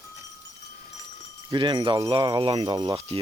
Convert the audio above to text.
Veren de Allah, alan da Allah diye.